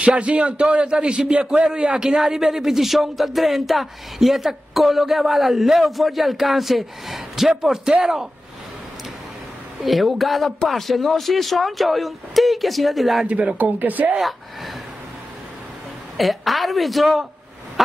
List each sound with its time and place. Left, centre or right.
0.0 s a man's voice: right; by 8.3 s centre
9.8 s speech: centre
13.6 s a woman's voice: right
16.2 s speech: centre
17.8 s a sound: centre